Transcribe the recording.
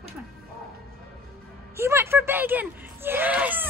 Which one? He went for bacon! Yes!